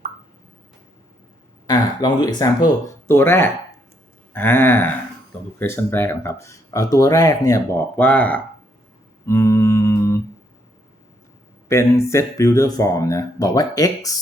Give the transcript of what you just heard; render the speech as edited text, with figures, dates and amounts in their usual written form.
อ่ะลองดู example ตัวแรก ลองดู question แรกนะครับตัวแรกเนี่ยบอกว่าเป็น set builder form นะ บอกว่า x